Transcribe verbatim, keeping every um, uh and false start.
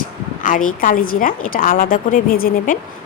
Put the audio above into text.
আর এই কালিজিরা এটা আলাদা করে ভেজে নেবেন।